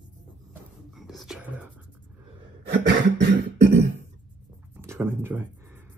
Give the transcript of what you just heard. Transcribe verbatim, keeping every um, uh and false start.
Just try to try to enjoy.